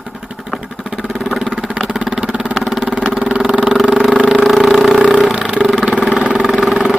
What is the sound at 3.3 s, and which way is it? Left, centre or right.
Vehicle, right.